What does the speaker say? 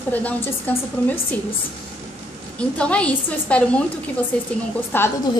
Para dar um descanso para os meus cílios. Então é isso, eu espero muito que vocês tenham gostado do